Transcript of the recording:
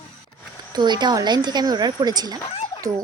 তো এটা অনলাইন থেকে আমি অর্ডার করেছিলাম। তো।